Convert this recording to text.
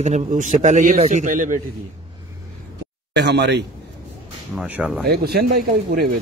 उससे पहले ये बैठी थी? पहले बैठी थी हमारे ही। माशाल्लाह। एक हुसैन भाई का भी पूरे हुए।